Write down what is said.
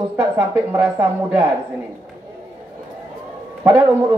Ustaz sampai merasa muda di sini. Padahal umur.